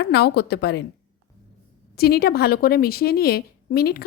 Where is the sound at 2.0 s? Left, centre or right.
Left.